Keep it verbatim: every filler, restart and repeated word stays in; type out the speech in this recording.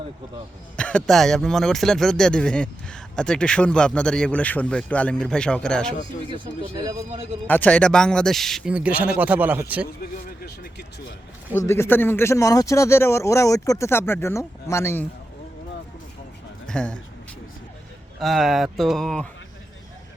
তাই আপনি মনে করছিলেন ফেরত দিয়ে দিবে? আচ্ছা, একটু শুনবো আপনাদের ইয়েগুলো শুনবো একটু, আলমগীর ভাই সহকারে আসুন। আচ্ছা, এটা বাংলাদেশ ইমিগ্রেশনের কথা বলা হচ্ছে। উজবেকিস্তান ইমিগ্রেশন মনে হচ্ছে না যে ওরা- ওরা ওয়েট করতেছে আপনার জন্য, মানে হ্যাঁ। আহ, তো।